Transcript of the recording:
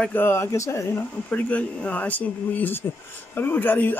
Like I said, you know, I'm pretty good. You know, I seen people use it. Some people try to use.